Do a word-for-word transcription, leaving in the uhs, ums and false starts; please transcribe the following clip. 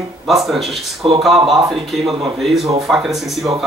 Bastante. Acho que se colocar o abafa ele queima de uma vez, o alfac era sensível ao calor.